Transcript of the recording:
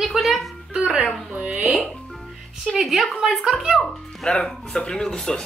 Nicule, tu rămâi și vedem cum mă descurc eu. Dar să primit gustos.